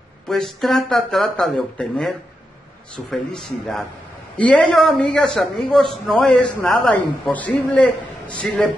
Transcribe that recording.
Pues trata de obtener su felicidad. Y ello, amigas, amigos, no es nada imposible si le